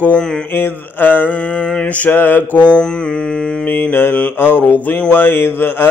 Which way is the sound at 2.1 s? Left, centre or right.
Left.